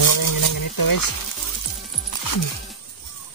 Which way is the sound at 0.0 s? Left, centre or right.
Left.